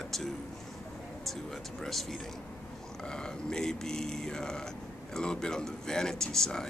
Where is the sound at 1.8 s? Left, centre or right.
Centre.